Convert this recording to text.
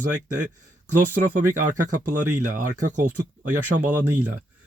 Özellikle klostrofobik arka kapılarıyla, arka koltuk yaşam alanıyla.